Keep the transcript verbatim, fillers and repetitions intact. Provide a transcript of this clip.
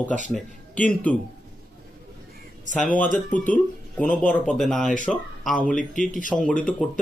অবকাশ নেই। কিন্তু সাইমা ওয়াজেদ পুতুল কোনো বড় পদে না এসো আওয়ামী লীগকে কি সংগঠিত করতে।